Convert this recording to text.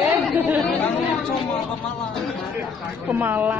Pemalang.